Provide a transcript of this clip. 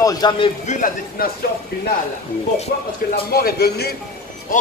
N'ont jamais vu la destination finale. Pourquoi? Parce que la mort est venue.